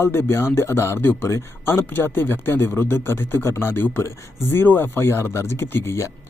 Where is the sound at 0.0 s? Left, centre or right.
Left.